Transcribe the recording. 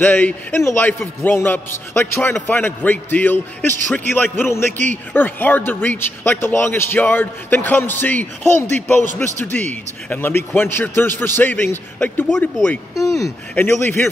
Day in the life of grown-ups, like trying to find a great deal is tricky like Little Nicky or hard to reach like the longest yard, then come see Home Depot's Mr. Deeds and let me quench your thirst for savings like the Water Boy. And you'll leave here.